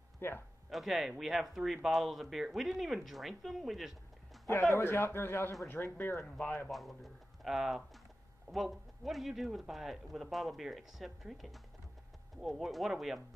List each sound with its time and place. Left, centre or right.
0.2 s a sound: left
0.7 s a man's voice: centre
4.5 s a man's voice: left
6.7 s a man's voice: centre